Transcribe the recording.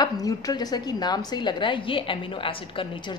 अब न्यूट्रल जैसा कि नाम से ही लग रहा है, ये एमिनो एसिड का नेचर।